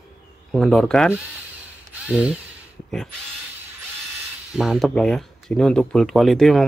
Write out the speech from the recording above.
Mengendorkan. Nih ya. Mantap lah ya. Sini untuk build quality memang.